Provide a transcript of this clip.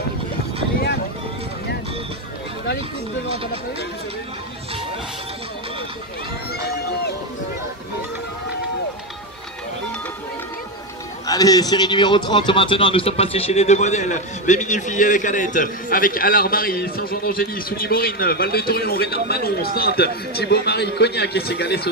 Dans les coupes devant, t'en as pas vu? Allez, série numéro 30 maintenant, nous sommes passés chez les demoiselles, les mini-filles et les cadettes, avec Allard Marie, Saint-Jean d'Angély, Souli Maureen, Val de Taurion, Rénard Manon, Sainte, Thibaut Marie, Cognac et Ségalès.